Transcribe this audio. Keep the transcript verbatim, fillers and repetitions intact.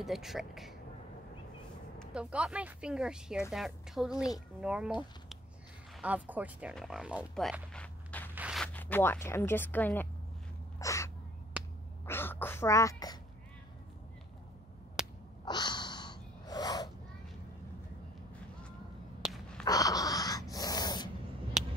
The trick. So I've got my fingers here. They're totally normal. Of course they're normal, but watch. I'm just going to crack.